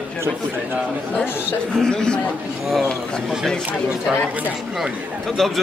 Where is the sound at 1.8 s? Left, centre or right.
Centre.